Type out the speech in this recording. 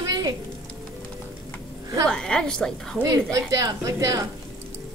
Me. What? I just like pwned that. Dude, look down, look down.